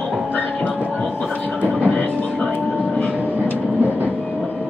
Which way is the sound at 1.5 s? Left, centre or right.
Right.